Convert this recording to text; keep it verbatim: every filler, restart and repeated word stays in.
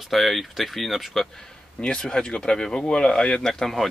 Staje i w tej chwili na przykład nie słychać go prawie w ogóle, a jednak tam chodzi.